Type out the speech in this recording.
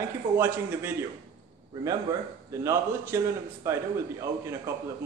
Thank you for watching the video. Remember, the novel Children of the Spider will be out in a couple of